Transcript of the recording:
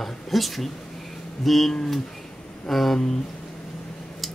history, then.